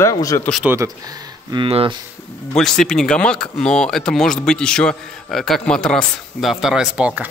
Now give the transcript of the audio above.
Да, уже то, что этот в большей степени гамак, но это может быть еще как матрас, да, вторая спалка.